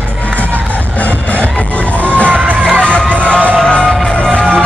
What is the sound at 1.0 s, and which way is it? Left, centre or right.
Music, left.